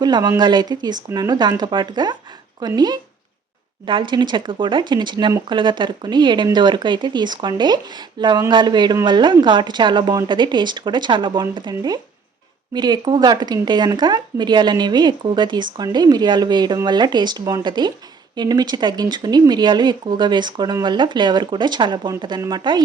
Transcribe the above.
లవంగాలు అయితే తీసుకున్నాను. దాంతోపాటుగా కొన్ని దాల్చిన చెక్క కూడా చిన్న చిన్న ముక్కలుగా తరుక్కుని 7-8 వరకు అయితే తీసుకోండి. లవంగాలు వేయడం వల్ల ఘాటు చాలా బాగుంటుంది, టేస్ట్ కూడా చాలా బాగుంటుందండి. మీరు ఎక్కువ ఘాటు తింటే కనుక మిరియాలు అనేవి ఎక్కువగా తీసుకోండి. మిరియాలు వేయడం వల్ల టేస్ట్ బాగుంటుంది. ఎండుమిర్చి తగ్గించుకుని మిరియాలు ఎక్కువగా వేసుకోవడం వల్ల ఫ్లేవర్ కూడా చాలా బాగుంటుంది అనమాట.